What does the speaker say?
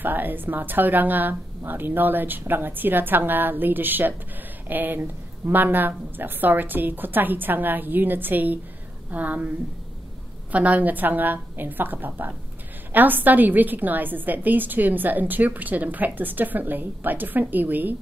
Far as mātauranga, Māori knowledge, rangatiratanga, leadership, and mana, authority, kotahitanga, unity, whanaungatanga, and whakapapa. Our study recognises that these terms are interpreted and practiced differently by different iwi.